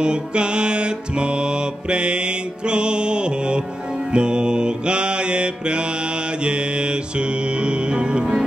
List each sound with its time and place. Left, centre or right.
0.0 s music: right
4.1 s mantra: right
6.4 s music: right